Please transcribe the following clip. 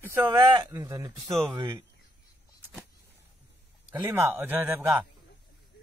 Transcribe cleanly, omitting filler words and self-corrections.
Piso ve, ne piso ve. Kalima, ojo dep ga.